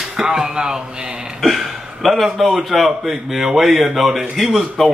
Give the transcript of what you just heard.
I don't know, man. Let us know what y'all think, man. Weigh in on it. He was throwing.